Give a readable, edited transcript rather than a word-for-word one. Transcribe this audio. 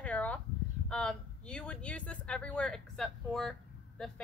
Hair off. You would use this everywhere except for the face.